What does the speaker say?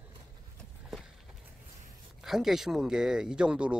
한 개 심은 게 이 정도로.